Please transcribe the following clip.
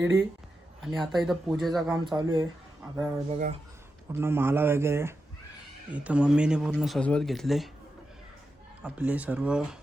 Ready. आणि आता इथं पूजेचं काम चालू आहे. आता बघा, पूर्ण माला वगैरे इथं मम्मीने पूर्ण सजवत घेतले आपले सर्व.